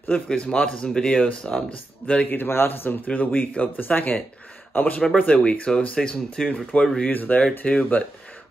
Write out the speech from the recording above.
Specifically some autism videos, just dedicated to my autism through the week of the 2nd, which is my birthday week, so stay some tuned for toy reviews there too, but